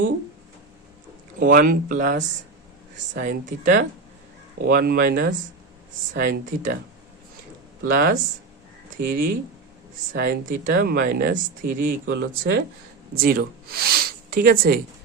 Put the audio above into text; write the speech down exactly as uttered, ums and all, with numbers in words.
One plus sine theta one minus sine theta plus three sine theta minus three equal হচ্ছে zero, ঠিক আছে?